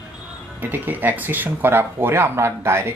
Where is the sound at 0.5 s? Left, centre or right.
Right.